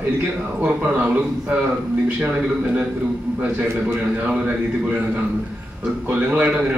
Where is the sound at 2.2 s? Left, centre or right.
Right.